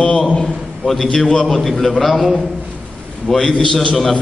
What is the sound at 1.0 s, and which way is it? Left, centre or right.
Speech, centre.